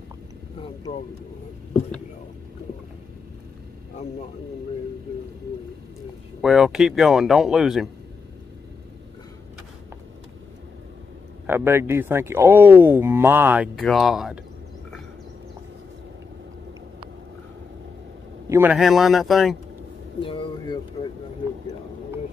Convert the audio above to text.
I'm probably gonna have to break it off because I'm not gonna be able to do it with this. Well, keep going. Don't lose him. How big do you think he... Oh, my God. You want me to handline that thing? No, he'll straighten that hook out.